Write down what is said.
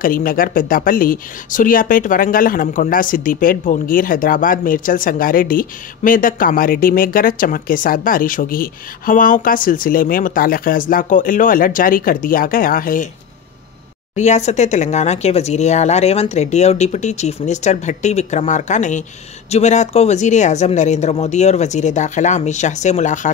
करीमनगर, पेद्दापल्ली, सूर्यापेट, वरंगल, हनमकोंडा, सिद्दीपेट, भुवनगीर, हैदराबाद, मेडचल, संगारेड्डी, मेदक, कामारेड्डी में गरज चमक के साथ बारिश होगी। हवाओं का सिलसिले में मुतालिक अजला को येलो अलर्ट जारी कर दिया गया है। रियासत तेलंगाना के वज़ीर आला रेवंत रेड्डी और deputy chief minister भट्टी विक्रमार्का ने जुमेरात को वज़ीर आज़म नरेंद्र मोदी और वज़ीर दाखिला अमित शाह से मुलाकात।